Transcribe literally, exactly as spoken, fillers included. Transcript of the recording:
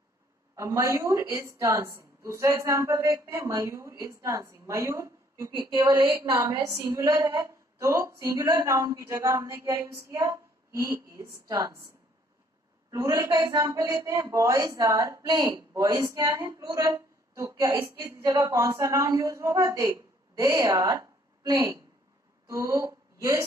Mayur is dancing. दूसरा example देखते हैं, Mayur is dancing. मयूर क्योंकि केवल एक नाम है, सिंगुलर है, तो सिंगुलर नाउन की जगह हमने क्या यूज किया? He is dancing. Plural का एग्जाम्पल लेते हैं, boys are playing. Boys क्या है? प्लूरल, तो क्या इसकी जगह कौन सा नाउन यूज होगा? They. They are playing. तो ये।